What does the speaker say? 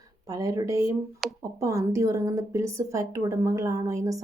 പലരുടെയും ഒപ്പം അന്തിയുറങ്ങുന്ന pills factory ഉടമകളാണോ എന്ന്.